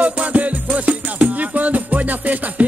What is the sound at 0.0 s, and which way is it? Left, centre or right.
Music, right.